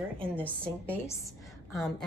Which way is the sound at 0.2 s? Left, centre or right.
Centre.